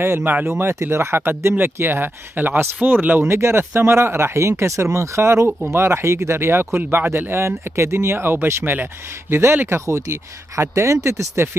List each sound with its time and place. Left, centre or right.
0.0 s speech: right
9.7 s speech: right